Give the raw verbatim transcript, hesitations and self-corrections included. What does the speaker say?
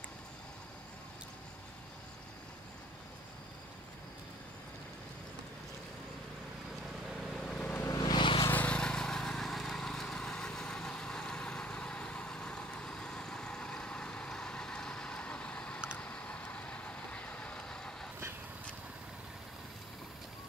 (no speech)